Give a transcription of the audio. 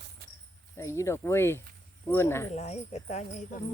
ได้อยู่ดอกเว้ยพูนน่ะ หลายก็ตาใหญ่